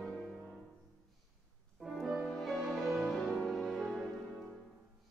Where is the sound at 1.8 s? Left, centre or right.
Centre.